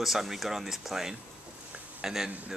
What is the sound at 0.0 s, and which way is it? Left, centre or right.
Speech, centre.